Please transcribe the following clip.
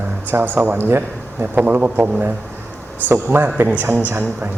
ชาวสวรรค์เยอะเนี่ยพรหมรูปพรหมนะ สุขมากเป็นชั้นๆไป